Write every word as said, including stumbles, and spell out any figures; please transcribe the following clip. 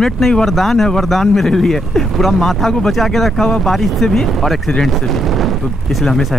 Helmet नहीं वरदान है, वरदान मेरे लिए। पूरा माथा को बचा के रखा हुआ बारिश से भी और एक्सीडेंट से भी, तो इसलिए हमेशा।